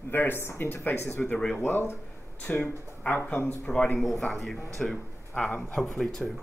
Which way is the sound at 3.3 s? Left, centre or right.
Left.